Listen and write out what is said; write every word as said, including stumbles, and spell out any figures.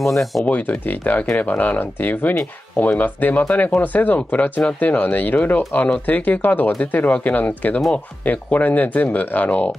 もね、覚えておいていただければな、なんていうふうに思います。で、またね、このセゾンプラチナっていうのはね、いろいろ、あの、提携カードが出てるわけなんですけども、えー、ここら辺ね、全部、あの、